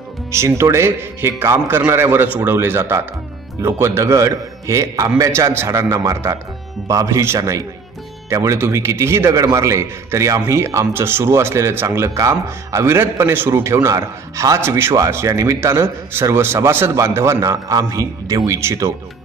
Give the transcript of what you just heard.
शिंतोडे हे काम करणाऱ्यावरच उडवले जातात. लोक दगड हे आंब्याच्या झाडांना मारतात, बाभळीच्या नाही. त्यामुळे तुम्ही कितीही दगड मारले तरी आम्ही आमचं सुरू असलेलं चांगलं काम अविरतपणे सुरू ठेवणार, हाच विश्वास या निमित्तानं सर्व सभासद बांधवांना आम्ही देऊ इच्छितो.